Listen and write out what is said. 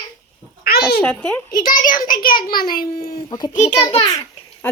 তার সাথে ইটালিয়ান থেকে কেক বানাই। ওকে। এটা বাট।